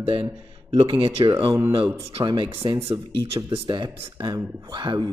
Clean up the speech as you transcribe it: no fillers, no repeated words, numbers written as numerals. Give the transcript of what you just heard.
Then looking at your own notes, try and make sense of each of the steps and how you